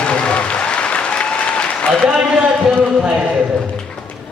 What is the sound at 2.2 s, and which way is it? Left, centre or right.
Speech, right.